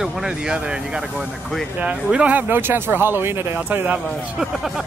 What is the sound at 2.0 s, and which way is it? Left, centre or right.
Speech, centre.